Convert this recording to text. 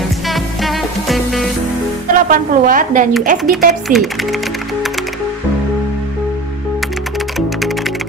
80 watt dan USB Type-C.